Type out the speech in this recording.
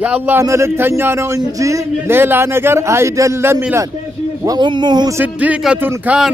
የአላህ መልእክተኛ ነው እንጂ ሌላ ነገር አይደለም ይላል። ወኡሙሁ ስዲቀቱን ካነ።